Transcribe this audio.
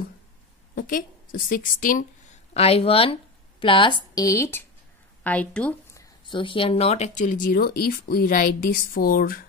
Okay, so 16 I1 plus 8 I2. So here not actually 0. If we write this 4